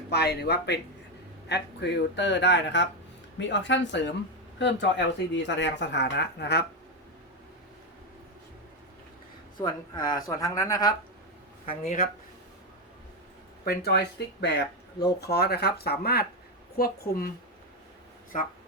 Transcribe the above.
ไฟหรือว่าเป็น Actuator ได้นะครับ มีออปชันเสริมเพิ่มจอ LCD แสดงสถานะนะครับ ส่วนทางนั้นนะครับ ทางนี้ครับ เป็นจอยสติ๊กแบบ low cost นะครับ สามารถควบคุม